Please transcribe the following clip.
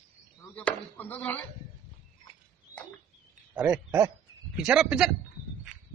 रुक जा, पुलिस अंदर। अरे है, पीछे रह, पीछे।